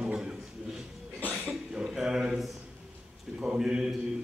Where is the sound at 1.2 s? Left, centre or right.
Right.